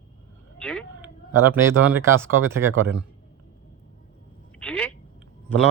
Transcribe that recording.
জি। আর আপনি এই ধরনের কাজ কবে থেকে করেন? জি। বললাম।